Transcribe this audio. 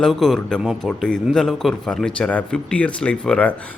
அளவுக்கு ஒரு டெமோ போட்டு இந்த அளவுக்கு ஒரு ஃபர்னிச்சரை 50 இயர்ஸ் லைஃப் வர.